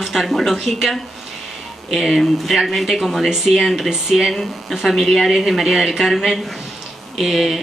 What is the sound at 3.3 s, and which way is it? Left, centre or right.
Speech, centre.